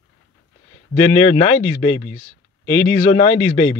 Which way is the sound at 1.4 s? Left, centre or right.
Left.